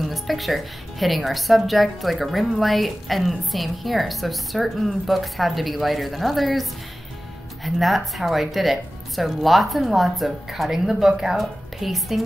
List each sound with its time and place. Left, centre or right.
0.0 s a woman's voice: centre